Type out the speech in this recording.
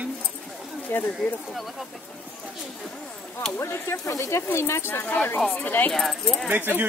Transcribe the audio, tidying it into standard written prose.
Yeah, they're beautiful. Oh, what a difference. They definitely match the colors today. Yeah. Makes a huge